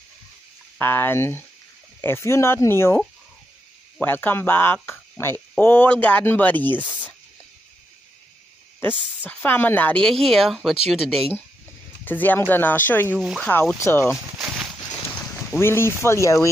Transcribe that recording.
And if you're not new, welcome back, my old garden buddies. This Farmer Nadia here with you today. Today I'm gonna show you how to really foliar.